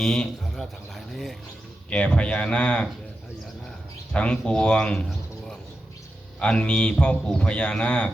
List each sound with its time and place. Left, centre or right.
0.0 s speech: centre
1.9 s speech: centre
4.1 s speech: centre
6.4 s speech: centre